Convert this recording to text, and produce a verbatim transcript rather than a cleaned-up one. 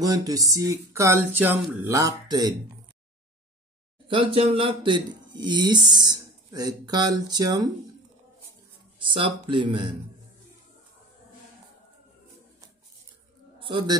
Going to see calcium lactate. Calcium lactate is a calcium supplement. So the